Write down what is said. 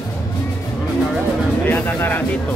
Ahí anda Naranjito.